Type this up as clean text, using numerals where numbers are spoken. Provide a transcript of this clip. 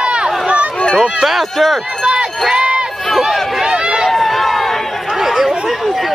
Go faster! Come on, Chris! Wait, it looks like he's doing.